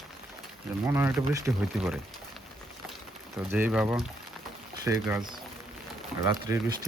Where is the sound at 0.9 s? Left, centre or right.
Centre.